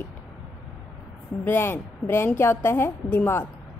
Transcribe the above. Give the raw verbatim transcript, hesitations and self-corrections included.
Brain, brain क्या होता है? दिमाग।